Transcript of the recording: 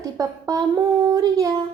Bappa Morya.